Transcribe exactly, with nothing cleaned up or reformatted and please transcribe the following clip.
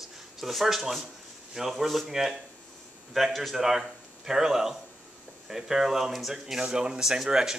So the first one, you know, if we're looking at vectors that are parallel, okay, parallel means they're, you know, going in the same direction.